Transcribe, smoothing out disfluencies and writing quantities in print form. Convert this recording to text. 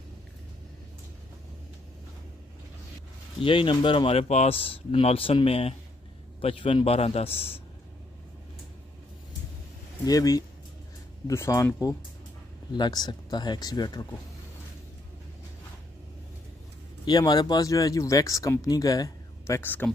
यही नंबर हमारे पास डोनाल्डसन में है, 551210। ये भी दुसान को लग सकता है, एक्सीवेटर को। ये हमारे पास जो है जी वैक्स कंपनी का है, वैक्स कंपनी।